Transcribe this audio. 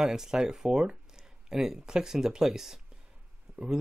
And slide it forward, and it clicks into place. Really.